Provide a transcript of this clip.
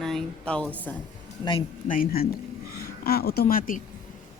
9,000. 900. Ah, automatic.